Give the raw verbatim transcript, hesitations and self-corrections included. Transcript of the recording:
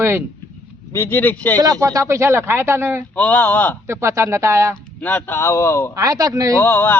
બીજી રિક્ષા. પેલા પચાસ પૈસા લખાયા તા ને? ઓવા ઓવા. તે પચાસ નતા આયા? ના તા, આવો આવો. આયા તા કે નહીં? ઓવા ઓવા.